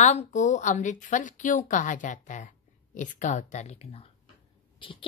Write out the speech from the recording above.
आम को अमृत फल क्यों कहा जाता है, इसका उत्तर लिखना, ठीक है।